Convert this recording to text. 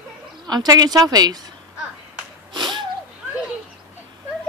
I'm taking selfies.